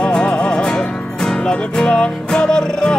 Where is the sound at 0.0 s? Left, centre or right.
Left.